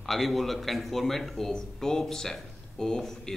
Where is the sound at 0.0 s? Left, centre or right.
Centre.